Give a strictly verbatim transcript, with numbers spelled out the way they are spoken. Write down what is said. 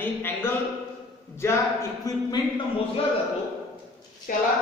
आणि अँगल ज्या इक्विपमेंटनं मोजला जातो त्याला.